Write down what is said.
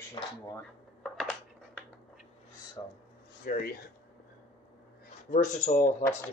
Shape you want. So very versatile, lots of